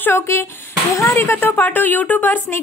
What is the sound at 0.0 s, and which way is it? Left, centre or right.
A woman's voice, left.